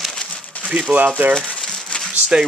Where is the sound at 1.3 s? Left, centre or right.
Centre.